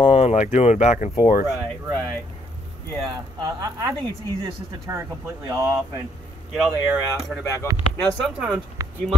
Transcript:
On, like doing back and forth. Right, right. Yeah, I think it's easiest just to turn it completely off and get all the air out, turn it back on. Now, sometimes you might.